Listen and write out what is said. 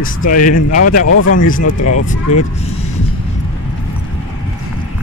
Bis dahin. Aber der Anfang ist noch drauf. Gut.